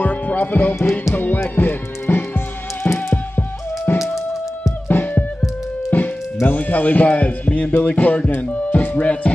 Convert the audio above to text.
Profitably collected. Melancholy Vibes, me and Billy Corgan just rats.